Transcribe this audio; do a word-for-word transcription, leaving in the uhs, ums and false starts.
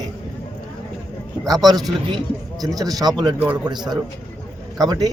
వ్యాపారస్తులకి, చిన్న చిన్న షాపులు నడిపే వాళ్ళు కూడా ఇస్తారు. కాబట్టి.